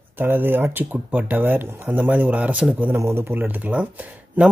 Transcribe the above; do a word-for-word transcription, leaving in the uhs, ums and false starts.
தனது ஆட்சிக்குட்பட்டவர், அந்த மாதிரி ஒரு அரசனுக்கு வந்து நம்ம வந்து பொருள் எடுத்துக்கலாம்.